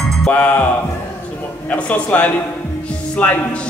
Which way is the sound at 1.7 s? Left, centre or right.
Left.